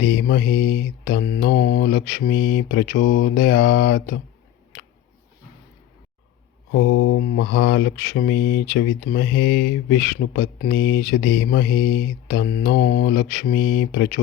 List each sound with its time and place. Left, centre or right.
0.0 s mantra: left
6.7 s mantra: left